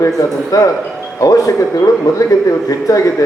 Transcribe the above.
ಬೇಕಾದಂಥ ಅವಶ್ಯಕತೆಗಳು ಮೊದಲಿಗಿಂತ ಇವತ್ತು ಹೆಚ್ಚಾಗಿದೆ.